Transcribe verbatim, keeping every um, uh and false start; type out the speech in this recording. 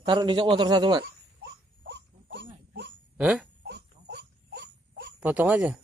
Taruh di jok motor satu, Mat. Hah? Potong aja.